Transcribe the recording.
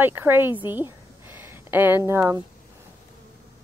Like crazy. And